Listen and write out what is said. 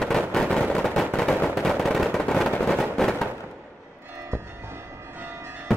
(no speech)